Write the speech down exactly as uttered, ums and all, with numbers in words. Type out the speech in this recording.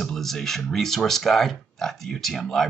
Civilization Resource Guide at the U T M Library.